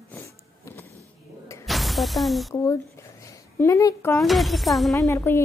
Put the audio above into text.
पता नहीं को मैंने कौन सी ट्रिक आजमाई, मेरे को ये।